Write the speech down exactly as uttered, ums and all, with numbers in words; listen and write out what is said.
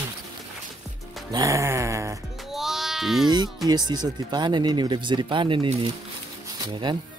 Nah, iki bisa dipanen ini, udah bisa dipanen ini, ya kan?